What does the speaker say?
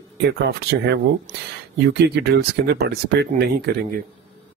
Aircraft जो हैं वो यूके की ड्रिल्स के अंदर पार्टिसिपेट नहीं करेंगे।